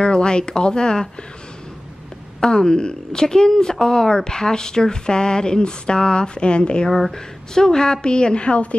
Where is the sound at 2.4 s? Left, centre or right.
Centre.